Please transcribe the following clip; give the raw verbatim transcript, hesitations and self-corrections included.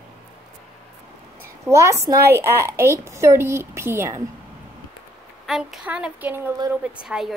Last night at eight thirty p m I'm kind of getting a little bit tired.